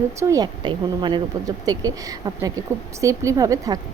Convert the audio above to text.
হচ্ছে ওই একটাই, হনুমানের উপদ্রব থেকে আপনাকে খুব সেফলিভাবে থাকতে।